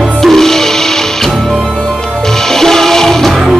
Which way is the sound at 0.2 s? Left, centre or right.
Centre.